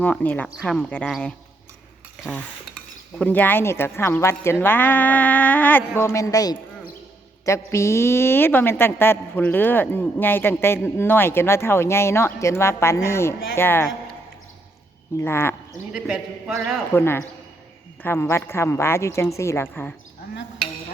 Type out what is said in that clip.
งาะนี่ล่ะค้ำก็ได้ ค่ะ คุณยายนี่ก็ค้ำวัดจนว่าบ่แม่นได้ จักปีบ่แม่นตั้งแต่พุ่นเรือใหญ่ตั้งแต่น้อยจนว่าเฒ่าใหญ่เนาะจนว่าปานนี้จ้า นี่ล่ะ อันนี้ได้80กว่าแล้ว พุ่นน่ะ ค้ำวัดค้ำวาอยู่จังซี่ล่ะค่ะ เอามาเขา